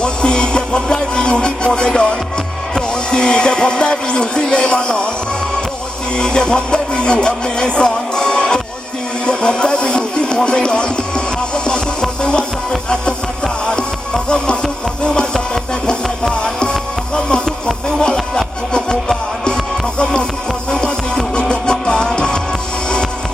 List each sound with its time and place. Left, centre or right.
0.0 s music: left
6.1 s music: left
20.0 s music: left